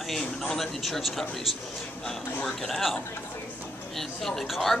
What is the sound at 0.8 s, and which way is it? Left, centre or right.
A man's voice, centre.